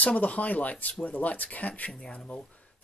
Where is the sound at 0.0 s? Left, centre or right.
Left.